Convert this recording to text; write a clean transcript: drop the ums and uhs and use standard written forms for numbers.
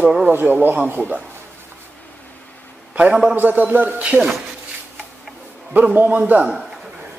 Hurayra roziyallohu anhudan. Payg'ambarimiz aytadilar, kim bir mo'mindan